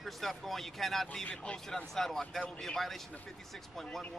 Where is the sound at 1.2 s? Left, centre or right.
Left.